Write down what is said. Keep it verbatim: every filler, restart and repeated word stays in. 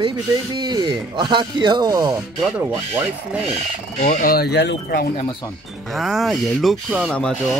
Baby, baby. 아, 귀여워. Brother, what, what is name? Or uh, yellow crown Amazon. 아, Yellow crown Amazon.